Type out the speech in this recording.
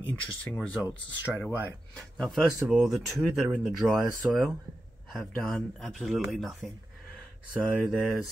Interesting results straight away. Now, first of all, the two that are in the drier soil have done absolutely nothing. So there's